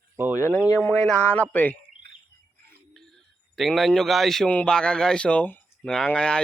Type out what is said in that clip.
Oh, yan ang yung mga hinahanap eh. Tingnan nyo guys yung baka guys oh. Nangangaya.